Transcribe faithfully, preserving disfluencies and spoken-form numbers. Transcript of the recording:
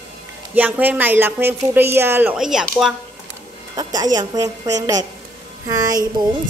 Dàn khoen này là khoen Fuji lõi dạ quang. Tất cả dàn khoen, khoen đẹp. hai, bốn.